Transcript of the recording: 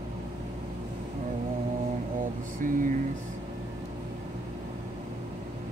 Along all the seams.